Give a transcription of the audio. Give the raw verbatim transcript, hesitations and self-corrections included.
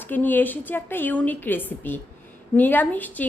আজকে নিয়ে এসেছি একটা ইউনিক রেসিপি, নিরামিষ।